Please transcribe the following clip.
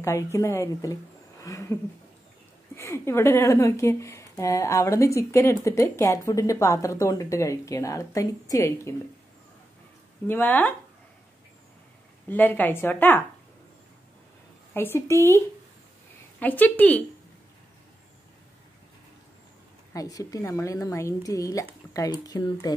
കഴിക്കുന്ന കാര്യത്തിൽ. ഇവിടെ ഒരാൾ നോക്കിയേ, അവിടെ നിന്ന് ചിക്കൻ എടുത്തിട്ട് ക്യാറ്റ് ഫുഡിന്റെ പാത്രത്ത് കൊണ്ടിട്ട് കഴിക്കുകയാണ്. ആൾ തനിച്ച് കഴിക്കുന്നത്. ഇനിവാ എല്ലാവരും കഴിച്ചോട്ടാ. ഐശുട്ടി, ഐശുട്ടി, ഐശുട്ടി നമ്മളിന്ന് മൈൻഡ് ചെയ്യില്ല, കഴിക്കുന്ന.